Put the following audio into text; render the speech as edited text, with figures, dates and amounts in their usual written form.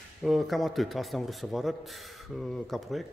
Cam atât. Asta am vrut să vă arăt ca proiect.